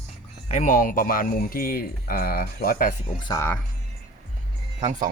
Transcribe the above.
ให้มองประมาณมุมที่180 องศา ทั้งสอง